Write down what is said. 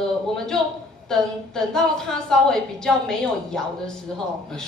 我们就等到它稍微比较没有摇的时候。